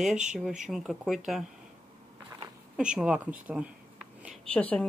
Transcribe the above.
Настоящий, в общем, какой-то, в общем, лакомство. Сейчас они.